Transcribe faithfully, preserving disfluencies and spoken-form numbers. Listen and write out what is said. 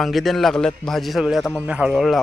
वांगी तेन लागल्यात, भाजी सगळी आता मम्मी हळूहळू.